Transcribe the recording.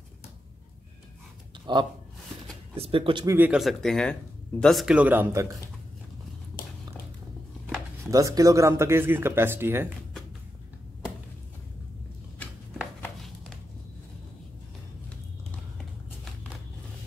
आप इस पर कुछ भी वे कर सकते हैं 10 किलोग्राम तक। 10 किलोग्राम तक इसकी कैपेसिटी है।